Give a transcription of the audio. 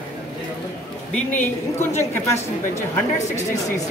దీన్ని ఇంకొంచెం కెపాసిటీని పెంచి 160 cc.